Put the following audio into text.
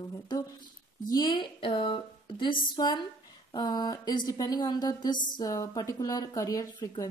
है। तो ये this one is depending on the this particular carrier frequency.